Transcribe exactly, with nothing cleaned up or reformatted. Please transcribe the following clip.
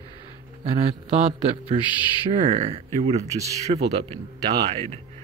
And I thought that for sure it would have just shriveled up and died.